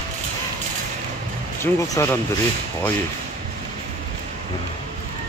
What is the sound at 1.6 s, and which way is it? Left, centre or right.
Speech, centre.